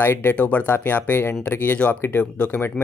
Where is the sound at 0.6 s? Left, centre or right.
Left.